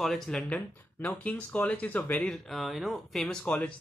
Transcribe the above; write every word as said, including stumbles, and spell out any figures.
College London. Now King's College is a very uh, you know famous college.